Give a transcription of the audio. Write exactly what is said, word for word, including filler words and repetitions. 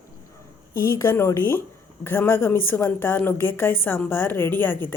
ಈಗ ನೋಡಿ, ಘಮಘಮಿಸುವಂಥ ನುಗ್ಗೆಕಾಯಿ ಸಾಂಬಾರು ರೆಡಿಯಾಗಿದೆ.